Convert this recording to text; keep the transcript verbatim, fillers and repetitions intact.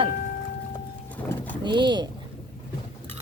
นี่